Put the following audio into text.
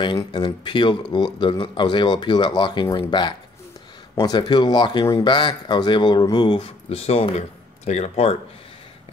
Ring, and then I was able to peel that locking ring back. Once I peeled the locking ring back, I was able to remove the cylinder, take it apart.